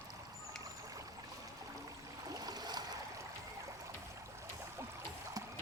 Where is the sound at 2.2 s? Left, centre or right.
Right.